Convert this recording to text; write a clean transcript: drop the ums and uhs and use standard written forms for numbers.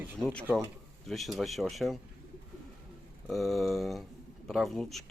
Wnuczką 228. Prawnuczki.